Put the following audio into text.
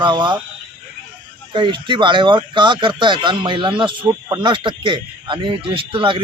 करावा का ST भाडेवाढ का करतायत आणि महिलांना सूट 50% आणि ज्येष्ठ नागरिक.